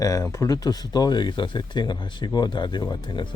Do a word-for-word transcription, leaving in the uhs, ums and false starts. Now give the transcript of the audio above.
예, 블루투스도 여기서 세팅을 하시고 라디오 같은 것은.